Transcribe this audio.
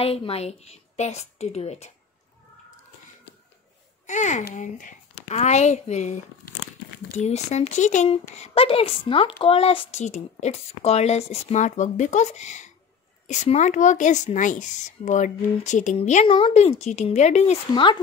My best to do it. And I will do some cheating, but it's not called as cheating, it's called as smart work, because smart work is nice word than cheating. We are not doing cheating, we are doing smart.